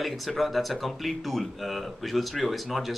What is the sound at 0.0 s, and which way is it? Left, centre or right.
Speech, centre.